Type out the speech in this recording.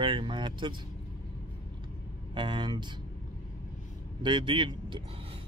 Very matted, and they did.